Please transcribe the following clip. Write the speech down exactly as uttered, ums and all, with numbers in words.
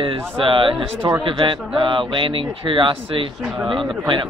Is uh, an historic event, uh, landing Curiosity uh, on the planet.